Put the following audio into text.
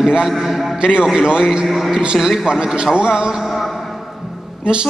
Ilegal, creo que lo es, se lo dejo a nuestros abogados. Nosotros